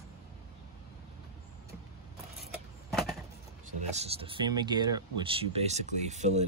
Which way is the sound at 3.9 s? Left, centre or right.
Centre.